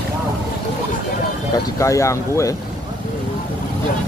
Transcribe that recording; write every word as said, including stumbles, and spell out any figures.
Kati kayanguwe.